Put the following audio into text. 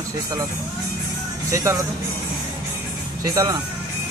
शेष तला तो, शेष तला तो, शेष तला ना।